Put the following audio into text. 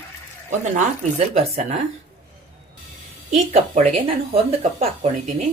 ಒಂದು 4 ವಿಸಲ್ ಬರ್ಸೋಣ. ಈ ಕಪ್ಪೊಳಗೆ ನಾನು 1 ಕಪ್ ಹಾಕ್ಕೊಂಡಿದ್ದೀನಿ.